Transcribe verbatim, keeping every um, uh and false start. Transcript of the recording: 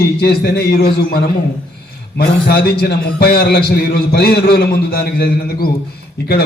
చేస్తేనే ఈరోజు మనము మనం సాధించిన ముప్పై ఆరు లక్షలు ఈరోజు పదిహేను రోజుల ముందు దానికి చదివినందుకు ఇక్కడ.